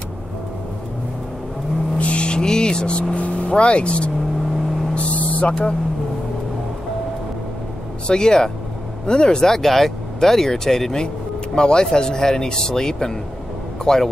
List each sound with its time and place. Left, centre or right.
2.0 s vehicle: left
4.9 s a sound: left
5.5 s speech: left
8.1 s speech: centre